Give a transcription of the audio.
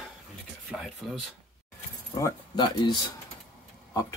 Need to get a flathead for those. Right, that is up to